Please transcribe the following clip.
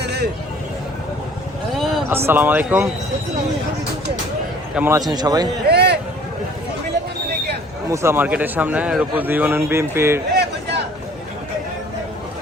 আসসালামু আলাইকুম, কেমন আছেন সবাই? মুসা মার্কেটের সামনে রূপসদী ইউনিয়ন বিএনপির।